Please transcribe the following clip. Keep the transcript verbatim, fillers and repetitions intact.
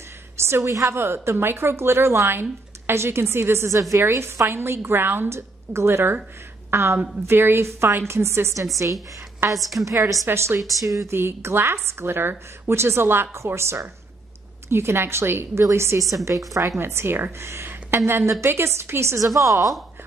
So we have a, the micro glitter line. As you can see, this is a very finely ground glitter, um, very fine consistency as compared especially to the glass glitter, which is a lot coarser. You can actually really see some big fragments here. And then the biggest pieces of all